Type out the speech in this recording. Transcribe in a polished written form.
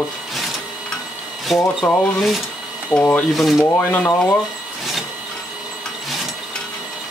4,000 or even more in an hour.